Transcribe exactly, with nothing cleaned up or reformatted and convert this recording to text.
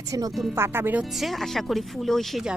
নতুন পাতা বেরোচ্ছে, আশা করি ফুলও এসে যাবে।